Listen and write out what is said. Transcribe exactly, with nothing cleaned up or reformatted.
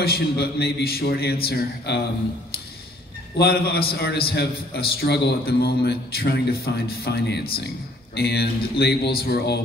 Question, but maybe short answer. Um, a lot of us artists have a struggle at the moment trying to find financing, and labels were all.